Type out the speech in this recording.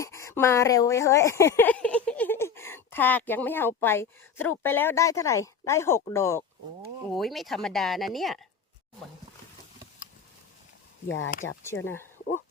มาเร็วเว้ยเฮ้ย ทากยังไม่เอาไป สรุปไปแล้วได้เท่าไหร่ ได้หกดอก โอ้ยไม่ธรรมดานะเนี่ย อย่าจับเชียวนะโอ้